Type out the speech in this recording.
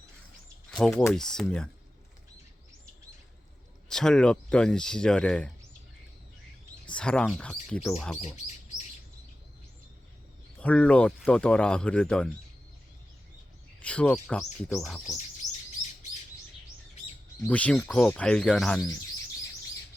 보고 있으면 철 없던 시절의 사랑 같기도 하고 홀로 떠돌아 흐르던 추억 같기도 하고 무심코 발견한.